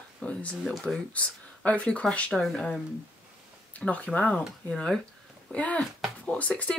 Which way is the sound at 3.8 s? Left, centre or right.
Centre.